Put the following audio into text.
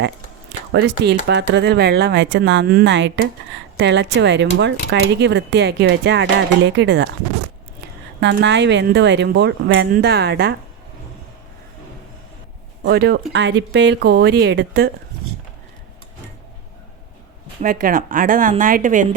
ഒരു സ്റ്റീൽ പാത്രത്തിൽ വെള്ളം വെച്ച് നന്നായിട്ട് തിളച്ച് വരുമ്പോൾ കഴുകി വൃത്തിയാക്കി വെച്ച അട അതിലേക്ക് ഇടുക. നന്നായി വെന്ത് വരുമ്പോൾ വെന്ത അട ഒരു അരിപ്പയിൽ കോരിയെടുത്ത് വെക്കണം. അട നന്നായിട്ട് വെന്ത്.